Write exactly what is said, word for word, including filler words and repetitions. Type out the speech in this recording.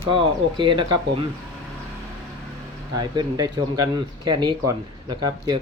ก็โอเคนะครับผม ถ่ายเพื่อนได้ชมกันแค่นี้ก่อนนะครับเจอ